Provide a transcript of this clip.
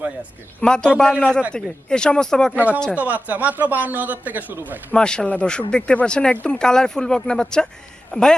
ভাই আজকে। মাত্র 52,000 থেকে এই সমস্ত বকনা বাচ্চা। এই সমস্ত বাচ্চা মাত্র 52,000 থেকে শুরু ভাই। মাশাআল্লাহ, দর্শক দেখতে পাচ্ছেন একদম কালারফুল বকনা বাচ্চা। ভাই।